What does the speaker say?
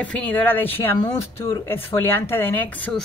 Definidora de Shea Moisture, exfoliante de Nexxus.